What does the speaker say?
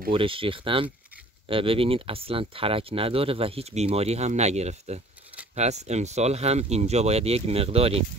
برش ریختم، ببینید اصلا ترک نداره و هیچ بیماری هم نگرفته. پس امسال هم اینجا باید یک مقداری.